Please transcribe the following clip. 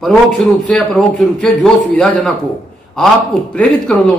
परोक्ष रूप से अपरोक्ष रूप से जो सुविधाजनक हो आप उत्प्रेरित करो लोगों।